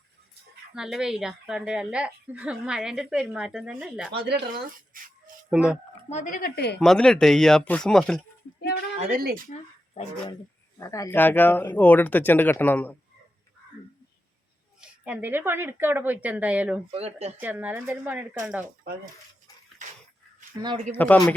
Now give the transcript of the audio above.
നല്ല വെയിലാ കണ്ട്, നല്ല മഴേന്റെ ഒരു പെരുമാറ്റം തന്നെ അല്ല. എന്താ? മതില് കെട്ടേ. മതിലിട്ടെ ഈ ആപ്പൂസ് മതിൽ. എവിടെ? അതല്ലേ? കാക്ക ഓടെടുത്ത് വെച്ചാണ്ട് കെട്ടണമെന്ന്. എന്തേലും പണി എടുക്ക അവിടെ പോയിട്ട്. എന്തായാലും ചെന്നാലും എന്തേലും പണി എടുക്കാണ്ടാവും. എന്നാ അവിടേക്ക്. അപ്പൊ അമ്മയ്ക്ക്.